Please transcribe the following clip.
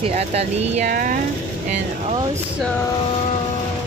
Si Atalia and also